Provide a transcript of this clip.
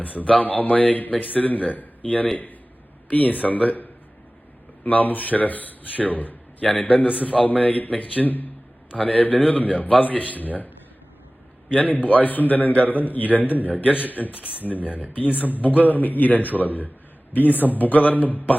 Tamam, Almanya'ya gitmek istedim de yani bir insanda namus şeref şey olur. Yani ben de sırf Almanya'ya gitmek için hani evleniyordum ya, vazgeçtim ya. Yani bu Aysun denen karıdan iğrendim ya. Gerçekten tiksindim yani. Bir insan bu kadar mı iğrenç olabilir? Bir insan bu kadar mı